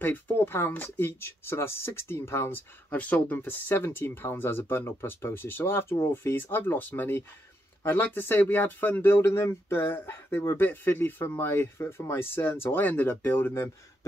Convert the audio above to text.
Paid £4 each, so that's £16. I've sold them for £17 as a bundle plus postage. So after all fees, I've lost money. I'd like to say we had fun building them, but they were a bit fiddly for my son, so I ended up building them.